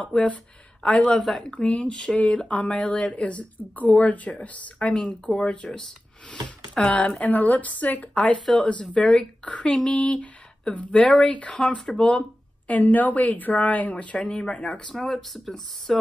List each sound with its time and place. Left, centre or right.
0.0 s speech: left
1.9 s speech: centre
2.1 s speech: left
4.9 s speech: left
6.8 s speech: left
11.5 s speech: centre
12.7 s speech: left
14.9 s speech: centre
15.1 s speech: centre